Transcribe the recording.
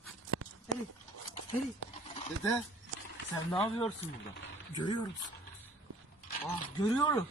Harry, Harry. Dede, sen ne yapıyorsun burada? Görüyorum. Ah, görüyorum.